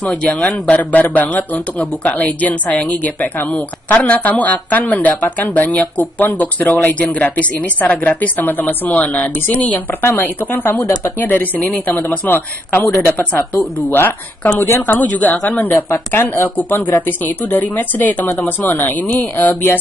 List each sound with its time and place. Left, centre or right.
0.2 s a woman's voice: centre
12.8 s speech: left
13.3 s a woman's voice: left
13.6 s a woman's voice: left
15.7 s a woman's voice: left